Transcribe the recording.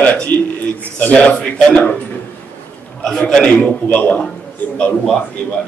Ki esabye Africana, Africana erina okubawa ebbaluwa.